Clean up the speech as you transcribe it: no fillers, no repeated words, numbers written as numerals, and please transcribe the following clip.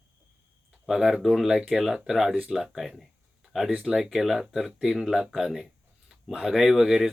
पगार 2 लाख केला तर 2.5 लाख काय नाही, 2.5 लाख केला तर 3 लाख का नाही? महागाई वगैरे.